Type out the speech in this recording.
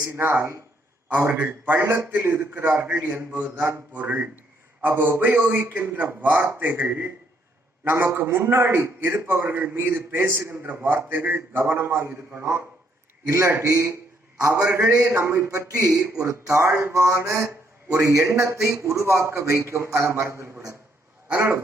பேசினால் அவர்கள் பள்ளத்தில் இருக்கிறார்கள் என்பதுதான் பொருள். அப்ப உபயோகிக்கின்ற வார்த்தைகள், நமக்கு முன்னாடி இருப்பவர்கள் மீது பேசுகின்ற வார்த்தைகள் கவனமாக இருக்கணும். இல்லாட்டி அவர்களே நம்மை பற்றி ஒரு தாழ்வான ஒரு எண்ணத்தை உருவாக்க வைக்கும். அதை மறந்துடக்கூடாது. அதனால.